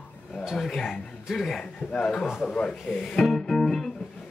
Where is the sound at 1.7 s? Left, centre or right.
Centre.